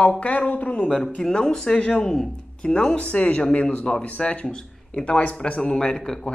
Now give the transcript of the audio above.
Qualquer outro número que não seja 1, que não seja menos 9 sétimos, então a expressão numérica